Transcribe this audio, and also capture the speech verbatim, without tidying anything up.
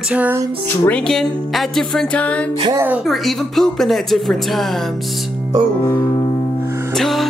Times. Drinking at different times. Hell, we're even pooping at different times. Oh. Talk.